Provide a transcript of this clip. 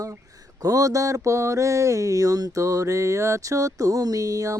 খোদার পরে এই অন্তরে আছো তুমি।